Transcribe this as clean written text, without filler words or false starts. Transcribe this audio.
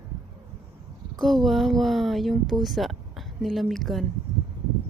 Kawawa yung pusa nilamigan.